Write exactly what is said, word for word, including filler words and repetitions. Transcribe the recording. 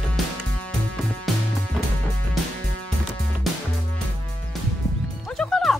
Onde eu coloco?